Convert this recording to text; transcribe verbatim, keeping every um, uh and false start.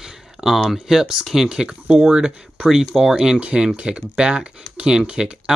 Um, hips can kick forward pretty far and can kick back, can kick out.